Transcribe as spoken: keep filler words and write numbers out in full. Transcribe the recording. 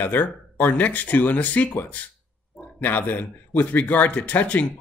Or next to in a sequence. Now then, with regard to touching